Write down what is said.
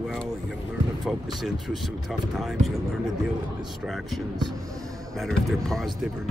Well, you got to learn to focus in through some tough times. You got to learn to deal with distractions, no matter if they're positive or